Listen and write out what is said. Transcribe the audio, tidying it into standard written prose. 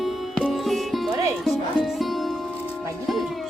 করে।